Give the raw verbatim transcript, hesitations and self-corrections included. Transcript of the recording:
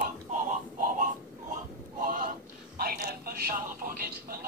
I never shall forget the